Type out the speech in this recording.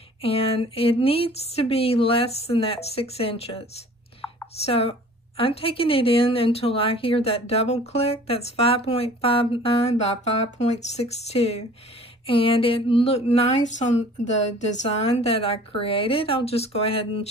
And it needs to be less than that 6 inches. So I'm taking it in until I hear that double click. That's 5.59 by 5.62. And it looked nice on the design that I created. I'll just go ahead and